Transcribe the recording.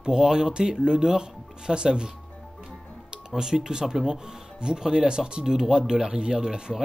pour orienter le nord face à vous. Ensuite, tout simplement, vous prenez la sortie de droite de la rivière de la forêt.